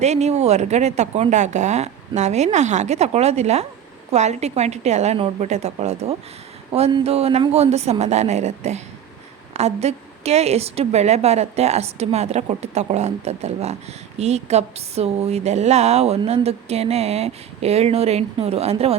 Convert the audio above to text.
ಅದೇ ನೀವು ಹೊರ್ಗಡೆ ತಗೊಂಡಾಗ ನಾವೇನು ಹಾಗೆ ತಗೊಳ್ಳೋದಿಲ್ಲ, ಕ್ವಾಲಿಟಿ ಕ್ವಾಂಟಿಟಿ ಎಲ್ಲ ನೋಡಿಬಿಟ್ಟೆ ತಗೊಳ್ಳೋದು. ಒಂದು ನಮಗೂ ಒಂದು ಸಮಾಧಾನ ಇರುತ್ತೆ. ಅದಕ್ಕೆ ಎಷ್ಟು ಬೆಲೆ ಬರುತ್ತೆ ಅಷ್ಟು ಮಾತ್ರ ಕೊಟ್ಟು ತಗೊಳ್ಳೋ ಅಂಥದ್ದಲ್ವ. ಈ ಕಪ್ಸು ಇದೆಲ್ಲ ಒಂದೊಂದಕ್ಕೇ 700 800 ಅಂದರೆ.